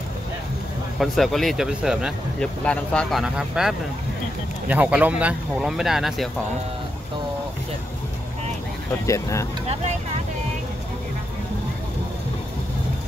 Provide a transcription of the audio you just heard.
คนเสิร์ฟก็รีบจะไปเสิร์ฟนะเดี๋ยวราดน้ำซอสก่อนนะครับแป๊บนึง อย่าหกกระล้มนะหกล้มไม่ได้นะเสียของ โตเจ็ด โต๊ะ7นะ รับเลยค่ะแดง